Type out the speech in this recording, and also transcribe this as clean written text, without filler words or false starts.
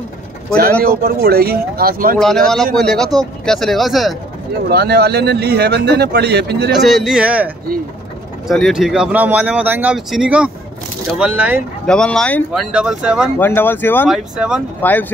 जानी ऊपर को उड़ेगी, आसमान उड़ाने वाला कोई लेगा तो कैसे लेगा इसे? ये उड़ाने वाले ने ली है, बंदे ने, पड़ी है पिंजरे में। अच्छा ली है जी। चलिए ठीक है, अपना मोबाइल नंबर बताएंगे आप इस चीनी का? 99 99 177 177 57 5।